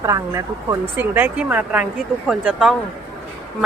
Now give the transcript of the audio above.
ตรังนะทุกคนสิ่งแรกที่มาตรังที่ทุกคนจะต้อง